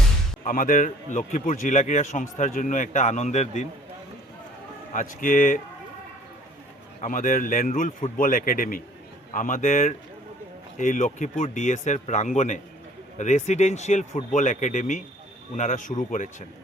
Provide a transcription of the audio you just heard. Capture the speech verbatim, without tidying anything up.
আমাদের লক্ষ্মীপুর জেলা ক্রীড়া সংস্থার জন্য একটা আনন্দের দিন। আজকে আমাদের ল্যান্ডরুল ফুটবল একাডেমি আমাদের এই লক্ষ্মীপুর ডিএসের প্রাঙ্গণে residential football academy ওনারা শুরু করেছেন।